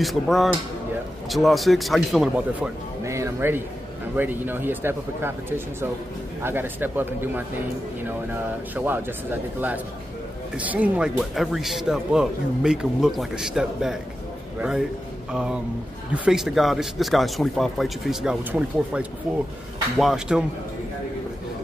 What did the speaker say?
LeBron, Yeah. July 6th. How you feeling about that fight? Man, I'm ready. I'm ready. You know, he a step up in competition, so I got to step up and do my thing, you know, and show out just as I did the last one. It seemed like with every step up, you make him look like a step back, right? You faced a guy, this guy's 25 fights. You faced a guy with 24 fights before. You watched him.